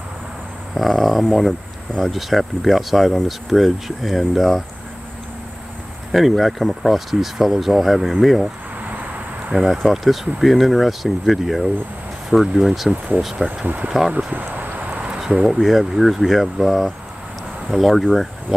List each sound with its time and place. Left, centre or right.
0.7 s speech: centre
6.1 s speech: centre
9.5 s speech: centre
13.7 s speech: right
14.5 s a sound: right
15.1 s a sound: centre
15.6 s speech: centre